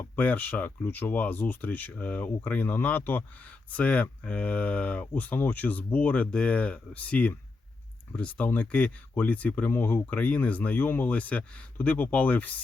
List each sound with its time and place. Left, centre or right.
0.2 s speech: left
0.8 s speech: left
11.1 s speech: left